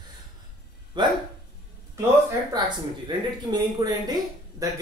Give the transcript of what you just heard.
Well, close and proximity రెండింటికి meaning కూడా ఏంటి? దగ్గర.